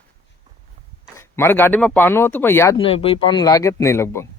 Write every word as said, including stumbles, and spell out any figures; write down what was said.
મારી ગાડીમાં પાનું હતું પણ યાદ નહીં, પછી પાનું લાગે જ નહીં લગભગ.